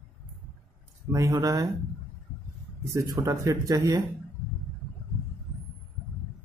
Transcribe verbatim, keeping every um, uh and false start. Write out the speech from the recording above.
नहीं हो रहा है, इसे छोटा थ्रेड चाहिए।